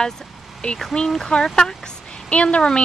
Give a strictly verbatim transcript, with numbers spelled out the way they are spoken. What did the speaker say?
Has a clean Carfax and the remaining.